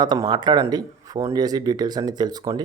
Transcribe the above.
తర్వాత మాట్లాడండి, ఫోన్ చేసి డీటెయిల్స్ అన్నీ తెలుసుకోండి.